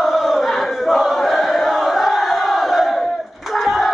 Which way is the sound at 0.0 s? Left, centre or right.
Centre.